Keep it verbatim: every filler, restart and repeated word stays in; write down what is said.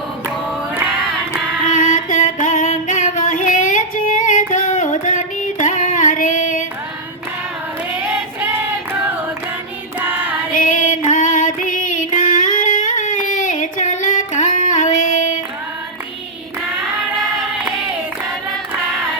ભોળાનાથ. ગંગા વહે છે ધોધની ધારે. ગંગા વહે છે ધોધની ધારે. રે નદી નાળાએ છલકાવે. નદી નાળાએ છલકાવે.